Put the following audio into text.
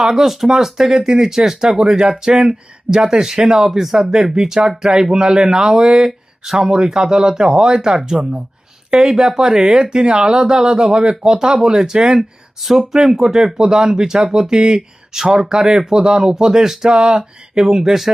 August মাস থেকে তিনি চেষ্টা করে যাচ্ছেন যাতে সেনা অফিসারদের বিচার ট্রাইব্যুনালে না হয়ে সামরিক আদালতে হয়। তার জন্য এই ব্যাপারে তিনি আলাদা আলাদাভাবে কথা বলেছেন সুপ্রিম কোর্টের প্রধান বিচারপতি, সরকারের প্রধান উপদেষ্টা এবং দেশের।